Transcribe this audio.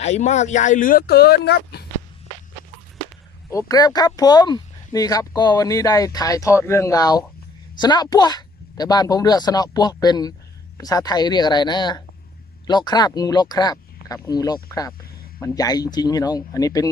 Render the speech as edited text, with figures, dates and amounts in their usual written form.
ญ่มากใหญ่เหลือเกินครับ โอเคครับผมนี่ครับก็วันนี้ได้ถ่ายทอดเรื่องราวสนะปัวแต่บ้านผมเรียกสนะปัวเป็นภาษาไทยเรียกอะไรนะ ลอกคราบงูลอกคราบครับงูลอกคราบมันใหญ่จริงๆพี่น้องอันนี้เป็น